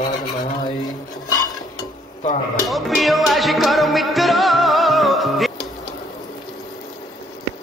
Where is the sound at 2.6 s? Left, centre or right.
Centre.